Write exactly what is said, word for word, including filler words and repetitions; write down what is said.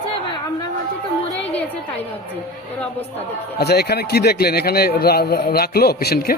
এবার আমরা ভাবছি তো মরেই গিয়েছে, তাই ভাবছি ওর অবস্থা দেখে। আচ্ছা, এখানে কি দেখলেন? এখানে রা- রা- রাখলো পেশেন্টকে?